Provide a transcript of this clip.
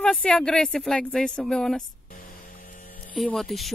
See aggressive like this, to be honest. И вот еще.